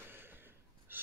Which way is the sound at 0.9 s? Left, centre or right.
Right.